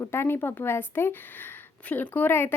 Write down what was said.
పుటానీ పప్పు వేస్తే కూర అయితే.